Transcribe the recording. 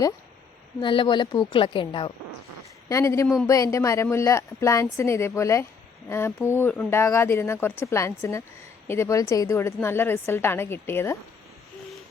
നല്ലപോലെ പൂക്കളൊക്കെ ഉണ്ടാവും. ഞാനിതിനു മുമ്പ് എന്റെ മരമുല്ല പ്ലാന്റ്സിന് ഇതേപോലെ പൂ ഉണ്ടാകാതിരുന്ന കുറച്ച് പ്ലാന്റ്സിന് ഇതേപോലെ ചെയ്തു കൊടുത്ത് നല്ല റിസൾട്ടാണ് കിട്ടിയത്.